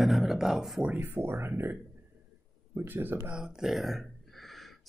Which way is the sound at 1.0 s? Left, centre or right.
Right.